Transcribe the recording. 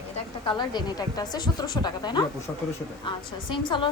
এটা একটা কালার, দেন এটা একটা আছে, 1700 টাকা, তাই না? আপু, 1700 টাকা। আচ্ছা, সেম সালোয়ার।